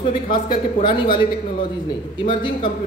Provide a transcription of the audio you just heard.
उसमें भी खास करके पुरानी वाली टेक्नोलॉजीज नहीं, इमर्जिंग।